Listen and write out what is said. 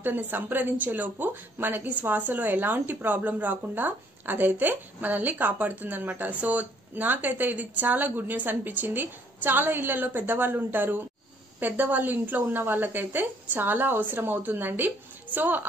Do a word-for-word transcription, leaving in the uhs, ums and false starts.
డాక్టర్ని సంప్రదించే లోపు మనకి శ్వాసలో ఎలాంటి ప్రాబ్లం రాకుండా అదైతే మనల్ని కాపాడుతుంది అనమాట. సో నాకైతే ఇది చాలా గుడ్ న్యూస్ అనిపించింది. చాలా ఇళ్లలో పెద్దవాళ్ళు ఉంటారు, పెద్దవాళ్ళు ఇంట్లో ఉన్న వాళ్ళకైతే చాలా అవసరం అవుతుందండి. సో.